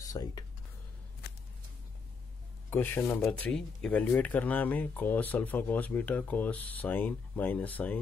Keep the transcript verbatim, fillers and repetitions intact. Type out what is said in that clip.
Side. Question number three evaluate करना है हमें cos alpha cos beta cos sine minus sine.